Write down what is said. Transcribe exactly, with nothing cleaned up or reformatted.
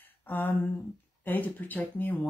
Um, A, to protect me, and